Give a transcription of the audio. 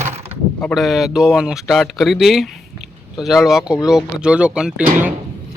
આપણે દોવાનું સ્ટાર્ટ કરી દઈએ. તો ચાલો, આખો વ્લોગ જોજો કન્ટિન્યુ.